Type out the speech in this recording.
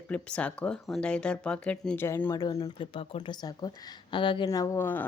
Clip ಸಾಕು. ಒಂದು ಐದಾರು ಪಾಕೆಟ್ನ ಜಾಯಿನ್ ಮಾಡಿ ಒಂದೊಂದು ಕ್ಲಿಪ್ ಹಾಕ್ಕೊಂಡ್ರೆ ಸಾಕು. ಹಾಗಾಗಿ ನಾವು.